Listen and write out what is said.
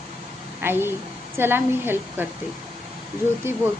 आई, चला मी हेल्प करते, ज्योती बोलते.